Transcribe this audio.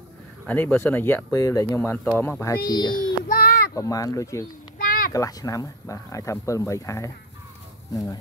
អានេះបើសិនរយៈពេលដែលខ្ញុំបានតមកប្រហែលជាប្រហែលដូចជាកន្លះឆ្នាំបាទអាចថា7 8ខែហ្នឹងហើយ។